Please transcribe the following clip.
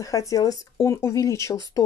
Захотелось, он увеличил 100.